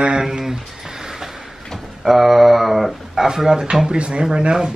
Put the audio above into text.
And I forgot the company's name right now.